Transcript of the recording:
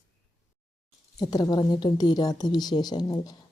എത്ര പറഞ്ഞിട്ടും തീരാത്ത വിശേഷങ്ങൾ.